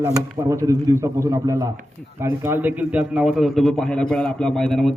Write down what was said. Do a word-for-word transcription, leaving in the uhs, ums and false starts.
परवाच्या दिवशी दिवसापासून आपल्याला आणि काल देखील त्याच नावाचा धबधबा पाहायला मिळाला आपल्या मैदानामध्ये.